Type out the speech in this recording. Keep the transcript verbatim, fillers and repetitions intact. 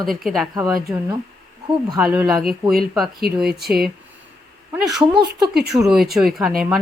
ওদেরকে দেখাবার জন্য খুব ভালো লাগে। কোয়েল পাখি রয়েছে, মানে সমস্ত কিছু রয়েছে ওইখানে। মানে।